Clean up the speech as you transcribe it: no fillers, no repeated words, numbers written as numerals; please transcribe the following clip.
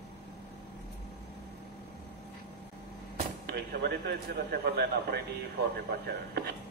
Wing 72807, line up ready for departure.